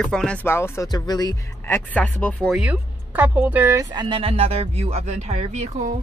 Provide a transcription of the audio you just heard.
Your phone as well, so it's a really accessible for you. Cup holders, and then another view of the entire vehicle.